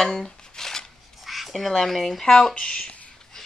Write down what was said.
In the laminating pouch.